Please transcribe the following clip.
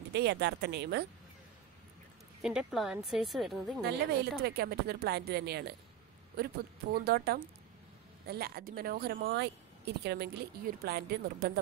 യഥാർത്ഥ നെയിം. ഇതിന്റെ plant size വരുന്നത് നല്ല വെയിലത്ത് വെക്കാൻ പറ്റുന്ന ഒരു പ്ലാന്റ് തന്നെയാണ്. ഒരു പൂന്തോട്ടം നല്ല അതിമനോഹരമായി ഇരിക്കണമെങ്കിൽ ഈ ഒരു പ്ലാന്റ് നിർബന്ധം.